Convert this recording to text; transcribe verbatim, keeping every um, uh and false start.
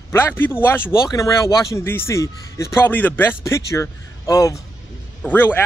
Black people watch walking around Washington, D C is probably the best picture of real.